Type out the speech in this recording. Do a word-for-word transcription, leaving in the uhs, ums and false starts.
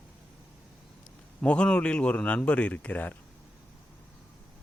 முகநூலில் ஒரு நண்பர் இருக்கிறார்.